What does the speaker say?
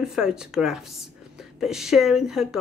Photographs, but sharing her